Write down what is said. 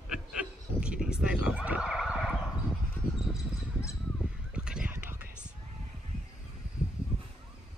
Kiddies, they loved it. Look at our doggers.